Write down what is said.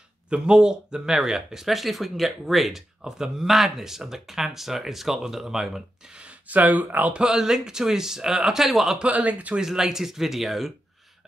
The more, the merrier, especially if we can get rid of the madness and the cancer in Scotland at the moment. So I'll put a link to his, I'll tell you what, I'll put a link to his latest video.